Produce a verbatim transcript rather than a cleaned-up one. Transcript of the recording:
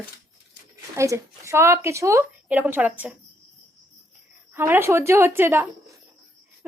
এই যে সব কিছু এরকম ছড়াচ্ছে, আমার আর সহ্য হচ্ছে না।